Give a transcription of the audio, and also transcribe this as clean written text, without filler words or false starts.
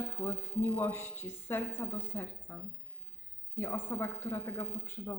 Przepływ miłości z serca do serca. I osoba, która tego potrzebowała.